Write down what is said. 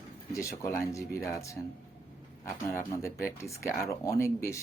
যে সকল আইনজীবীরা আছেন, আপনারা আপনাদের প্র্যাকটিসকে আরও অনেক বেশি।